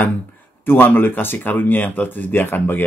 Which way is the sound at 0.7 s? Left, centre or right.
Left.